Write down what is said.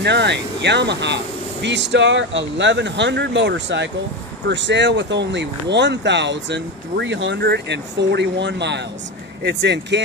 Yamaha VStar 1100 motorcycle for sale with only 1,341 miles. It's in